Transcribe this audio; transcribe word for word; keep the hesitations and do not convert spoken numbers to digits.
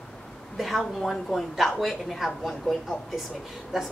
They have one going that way and they have one going up this way. That's